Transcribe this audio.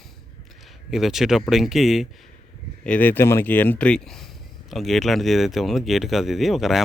ఇది వచ్చేటప్పటికి ఏదైతే మనకి ఎంట్రీ గేట్ లాంటిది ఏదైతే ఉందో, గేట్ కాదు ఇది ఒక ర్యాంప్.